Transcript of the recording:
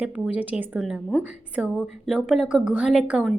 పూజ చేస్తున్నాము. సో లోపల ఒక గుహ లెక్క.